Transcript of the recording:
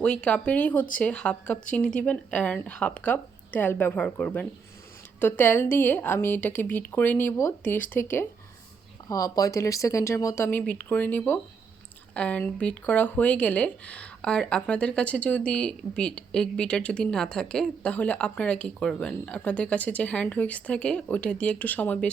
ওই কাপেরই হচ্ছে half cup চিনি দিবেন and half cup তেল ব্যবহার করবেন। তো তেল দিয়ে আমি এটাকে বিট করে নিব, 30 থেকে 45 সেকেন্ডের মতো আমি বিট করে নিব। অ্যান্ড বিট করা হয়ে গেলে, আর আপনাদের কাছে যদি এগ বিটার যদি না থাকে তাহলে আপনারা কি করবেন, আপনাদের কাছে যে হ্যান্ড হুইক্স থাকে ওইটা দিয়ে একটু সময় বেশি।